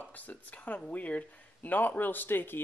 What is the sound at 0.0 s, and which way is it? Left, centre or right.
Speech, left.